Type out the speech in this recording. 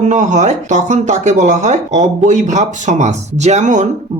হয় তখন তাকে বলা হয় অব্যয়ীভাব সমাস। যেমন